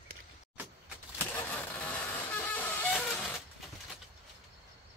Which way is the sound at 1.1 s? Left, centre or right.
Centre.